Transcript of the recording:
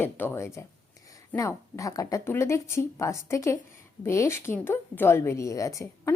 সেদ্ধ হয়ে যায়। নাও ঢাকাটা তুলে দেখছি পাশ থেকে বেশ কিন্তু জল বেরিয়ে গেছে, মানে।